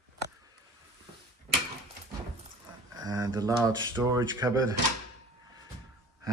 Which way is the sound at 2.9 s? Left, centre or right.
Centre.